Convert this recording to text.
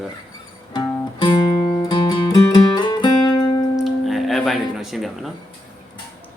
အဲပိုင်းလေးကျွန်တော်ရှင်းပြမယ်နော်။